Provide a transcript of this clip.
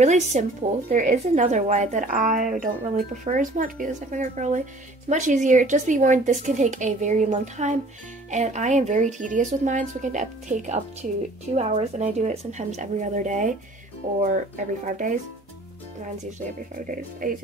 Really simple. There is another way that I don't really prefer as much because I finger curly. It's much easier. Just be warned, this can take a very long time, and I am very tedious with mine, so it can take up to 2 hours, and I do it sometimes every other day or every 5 days. Mine's usually every 5 days. I